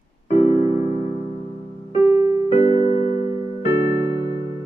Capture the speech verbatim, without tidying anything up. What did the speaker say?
(no speech)